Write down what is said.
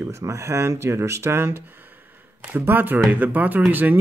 With my hand, you understand. The battery is a